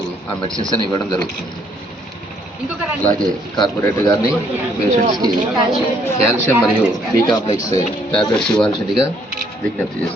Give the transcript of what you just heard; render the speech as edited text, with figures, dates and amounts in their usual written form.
ఆ మెడిసిన్స్ అని ఇవ్వడం జరుగుతుంది. అలాగే కార్పొరేటర్ గారిని పేషెంట్స్కి కాల్షియం మరియు B complex tablets ఇవ్వాల్సిందిగా విజ్ఞప్తి చేస్తున్నాను.